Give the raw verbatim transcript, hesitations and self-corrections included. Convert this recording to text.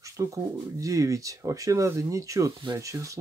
Штуку девять. Вообще надо нечетное число.